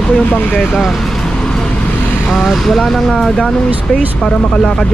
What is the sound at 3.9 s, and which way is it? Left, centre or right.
Speech, left.